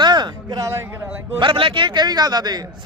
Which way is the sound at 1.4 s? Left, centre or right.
Right.